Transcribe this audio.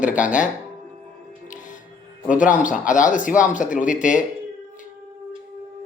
இருக்காங்க. ருத்ராம்சம், அதாவது சிவாம்சத்தில் உதித்து.